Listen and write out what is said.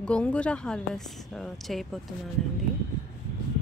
గోంగూర harvest చేయబోతున్నానండి.